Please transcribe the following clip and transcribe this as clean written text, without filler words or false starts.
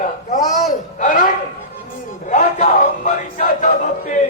काल कारण राजा अंबरीशाच्या बाबतीत.